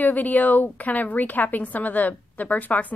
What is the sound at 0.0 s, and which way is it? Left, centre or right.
A woman's voice, left.